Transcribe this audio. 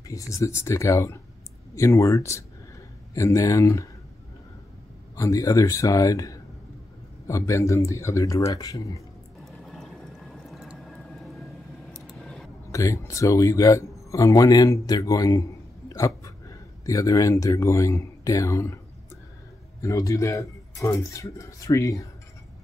Pieces that stick out inwards, and then on the other side I'll bend them the other direction. Okay, so we've got on one end they're going up, the other end they're going down. And I'll do that on three.